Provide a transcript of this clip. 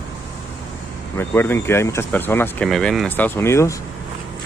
Recuerden que hay muchas personas que me ven en Estados Unidos.